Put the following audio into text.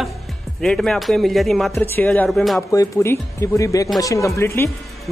Rate में आपको ये मिल जाती है मात्र 6000 रुपये में आपको ये पूरी की पूरी bake machine completely.